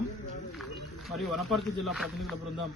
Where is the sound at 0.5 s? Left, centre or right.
Centre.